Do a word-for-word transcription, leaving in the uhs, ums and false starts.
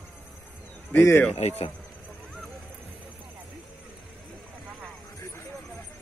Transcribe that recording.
Video. Ahí, ahí está.